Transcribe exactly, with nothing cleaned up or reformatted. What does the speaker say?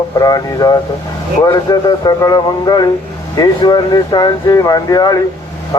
प्राणी जात वर्षत सकळ मंगळी ईश्वर निष्ठांची मांदियाळी.